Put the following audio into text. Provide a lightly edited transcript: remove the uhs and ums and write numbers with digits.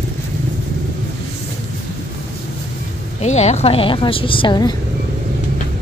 Ý vậy khỏi xí sờ nè.